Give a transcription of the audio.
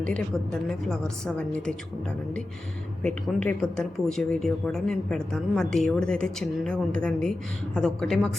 రేపు పొద్దున్నే ఫ్లవర్స్ అవన్నీ తెచ్చుకుంటానండి. పెట్టుకుని రేపు పొద్దున్న పూజ వీడియో కూడా నేను పెడతాను. మా దేవుడిది అయితే చిన్నగా ఉంటుందండి, అదొక్కటే మాకు.